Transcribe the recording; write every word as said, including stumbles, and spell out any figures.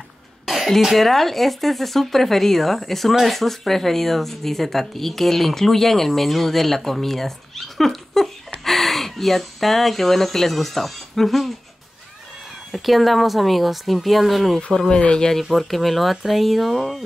Literal, este es su preferido. Es uno de sus preferidos, dice Tati. Y que lo incluya en el menú de la comida. Y ya está, qué bueno que les gustó. Aquí andamos, amigos, limpiando el uniforme de Yari porque me lo ha traído.